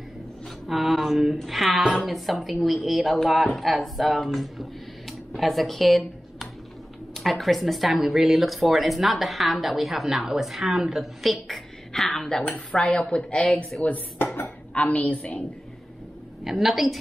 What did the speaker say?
Ham is something we ate a lot as a kid. At Christmas time, we really looked forward. It's not the ham that we have now. It was ham, the thick ham that we fry up with eggs. It was amazing. And nothing.